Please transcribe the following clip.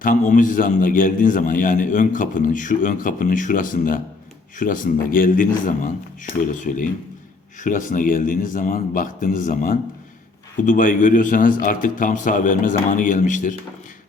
Tam omuz hizamda geldiğin zaman, yani ön kapının, şu ön kapının şurasında geldiğiniz zaman, şöyle söyleyeyim. Şurasına geldiğiniz zaman, baktığınız zaman bu dubayı görüyorsanız artık tam sağ verme zamanı gelmiştir.